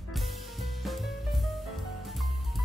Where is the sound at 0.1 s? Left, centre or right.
Centre.